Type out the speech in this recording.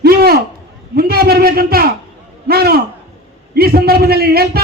ನೀವು ಮುಂದೆ ಬರಬೇಕಂತ ನಾನು ಈ ಸಂದರ್ಭದಲ್ಲಿ ಹೇಳ್ತಾ.